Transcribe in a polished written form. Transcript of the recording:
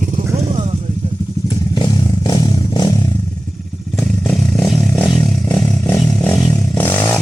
Другому надо заїжджати.